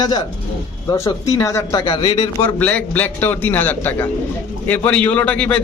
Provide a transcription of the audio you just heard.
হাজার। দর্শক, 3000 টাকা। রেডের পর ব্ল্যাক, ব্ল্যাকটাও 3000 টাকা। এরপর ইয়েলোটা কি ভাই?